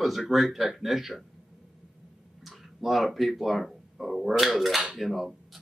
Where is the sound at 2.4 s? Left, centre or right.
Centre.